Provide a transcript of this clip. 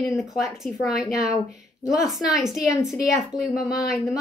In the collective right now. Last night's DM to DF blew my mind. The